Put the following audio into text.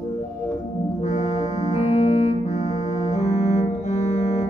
(no speech)